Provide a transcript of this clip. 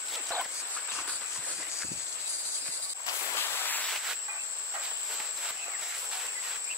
(no speech)